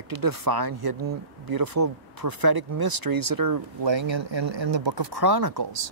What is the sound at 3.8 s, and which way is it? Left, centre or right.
Speech, right.